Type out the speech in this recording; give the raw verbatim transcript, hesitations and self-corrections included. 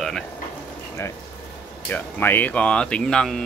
Này. Đấy. Máy có tính năng.